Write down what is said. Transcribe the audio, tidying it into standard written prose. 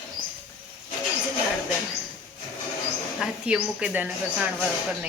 જનાર્દન હાથીએ મૂકી દે, નકર સાણવાળો કરી.